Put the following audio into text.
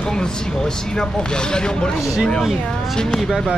讲四五个死那补起来，遮拢无咧。新义，新义，拜拜。